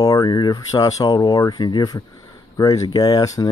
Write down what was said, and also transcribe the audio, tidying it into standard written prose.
And your different size sawed wires and your different grades of gas and